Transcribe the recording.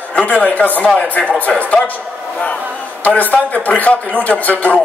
Людина, яка знає цей процес, так же? Перестаньте брехати людям, це друге.